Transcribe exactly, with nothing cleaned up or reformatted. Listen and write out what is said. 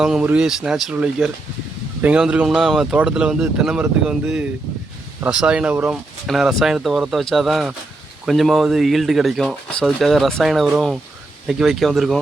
அவங்க Murugesh natural liquor. இப்போ எங்கே வந்திருக்கோம்னா, நம்ம தோட்டத்தில் வந்து தென்னை மரத்துக்கு வந்து ரசாயன உரம். ஏன்னா ரசாயனத்தை உரத்தை வச்சா தான் கொஞ்சமாவது ஈல்டு கிடைக்கும். ஸோ அதுக்காக ரசாயன உரம் வைக்க வைக்க வந்திருக்கோம்.